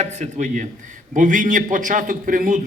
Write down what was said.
Серце твоє, бо він є початок премудрості.